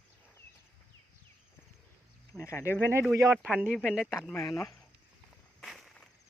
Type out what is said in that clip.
นะคะเดี๋ยวเพนให้ดูยอดพันธุ์ที่เพนได้ตัดมาเนาะ